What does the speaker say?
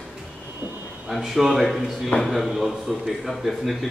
I'm sure I think Sri Lanka will also take up. Definitely.